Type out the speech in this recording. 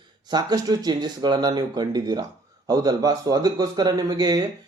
ಸಾಕಷ್ಟು ಚೇಂಜಸ್ಗಳನ್ನ ನೀವು ಕಂಡಿದ್ದೀರಾ, ಹೌದಲ್ವಾ? ಸೊ ಅದಕ್ಕೋಸ್ಕರ ನಿಮಗೆ.